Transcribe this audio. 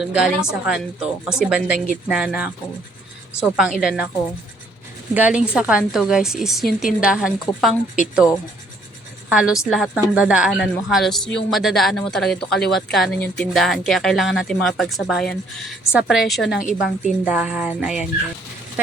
Galing sa kanto kasi bandang gitna na ako. So, pang ilan ako. Galing sa kanto guys is yung tindahan ko pang 7. Halos lahat ng dadaanan mo, halos yung madadaanan mo talaga ito kaliwat kanan yung tindahan. Kaya kailangan natin makipagsabayan sa presyo ng ibang tindahan. Ayan guys.